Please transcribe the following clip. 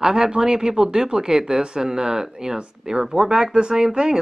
I've had plenty of people duplicate this and, you know, they report back the same thing.